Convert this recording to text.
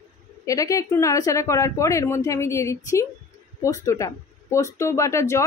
এটাকে একটু নাড়াচাড়া করার পর এর মধ্যে আমি দিয়ে দিচ্ছি পোস্তটা। পোস্ত বাটা জল।